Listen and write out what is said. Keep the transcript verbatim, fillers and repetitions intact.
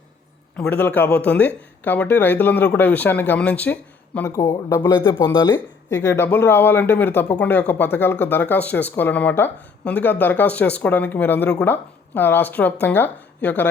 విడుదల కాబోతుంది. కాబట్టి రైతులందరూ కూడా ఈ విషయాన్ని గమనించి మనకు డబ్బులు అయితే పొందాలి. ఇక ఈ డబ్బులు రావాలంటే మీరు తప్పకుండా ఈ యొక్క పథకాలకు దరఖాస్తు చేసుకోవాలన్నమాట. ముందుగా దరఖాస్తు చేసుకోవడానికి మీరందరూ కూడా రాష్ట్ర వ్యాప్తంగా ఈ యొక్క.